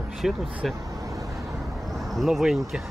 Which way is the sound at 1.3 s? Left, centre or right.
Centre.